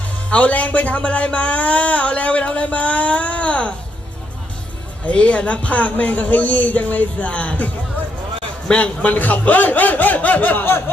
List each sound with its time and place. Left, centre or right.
0.3 s speech: left
5.0 s speech: left
8.7 s speech: left